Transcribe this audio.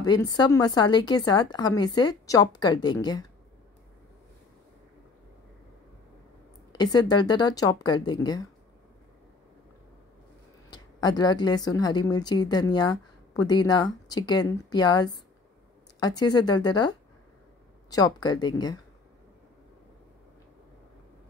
अब इन सब मसाले के साथ हम इसे चॉप कर देंगे। इसे दरदरा चॉप कर देंगे। अदरक, लहसुन, हरी मिर्ची, धनिया, पुदीना, चिकन, प्याज अच्छे से दरदरा चॉप कर देंगे।